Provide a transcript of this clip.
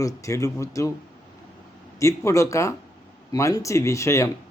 తెలుపుతూ ఇప్పుడొక మంచి విషయం.